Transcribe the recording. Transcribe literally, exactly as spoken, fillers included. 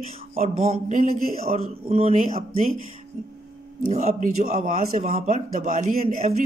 और भौंकने लगे और उन्होंने अपने अपनी जो आवाज़ है वहाँ पर दबा ली। And every.